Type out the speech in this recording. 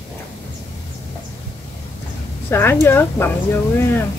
Sả với ớt bằm vô cái.